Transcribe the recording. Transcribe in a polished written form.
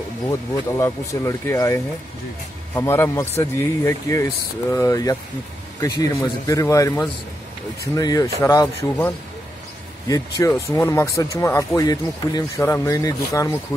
बहुत बहुत इलाकों से लड़के आए हैं। हमारा मकसद यही है कि इस यथ कशीर मज पिरवार मज ये शराब शोभान। ये सोन मकसद अको ये खुल शराब नई नई दुकान।